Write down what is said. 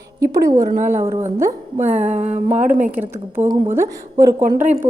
இப்படி ஒரு நாள் அவர் வந்து மாடு மேய்க்கிறதுக்கு போகும்போது ஒரு கொன்றை பூ.